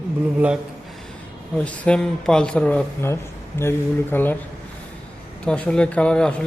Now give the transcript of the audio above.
Blue black, ওই same পালসারও আপনার navy blue colour. তো আসলে কালার আসলে।